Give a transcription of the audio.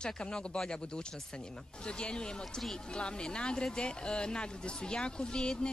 Čeka mnogo bolja budućnost sa njima. Dodjeljujemo tri glavne nagrade. Nagrade su jako vrijedne.